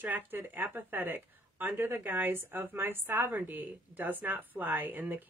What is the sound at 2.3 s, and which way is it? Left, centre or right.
A woman's voice, right.